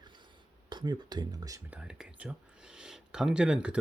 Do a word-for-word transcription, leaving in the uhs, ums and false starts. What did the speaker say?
품이 붙어 있는 것입니다. 이렇게 했죠. 강제는 그대로.